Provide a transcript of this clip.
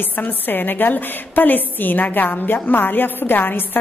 Pakistan, Senegal, Palestina, Gambia, Mali, Afghanistan.